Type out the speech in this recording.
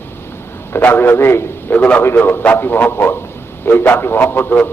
কাজে কাজেই এগুলা হইল জাতি মহব্বত। এই জাতি মহব্বত।